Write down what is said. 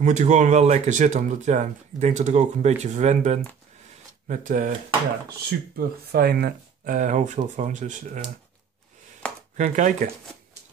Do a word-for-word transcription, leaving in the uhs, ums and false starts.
We moeten gewoon wel lekker zitten, omdat ja, ik denk dat ik ook een beetje verwend ben met uh, ja, super fijne uh, hoofdtelefoons. Dus uh, we gaan kijken.